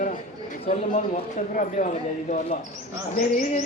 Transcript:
சொல்லும் போது மொத்த பேரும் அப்படியே வாங்க. இது வரலாம். அப்படியே.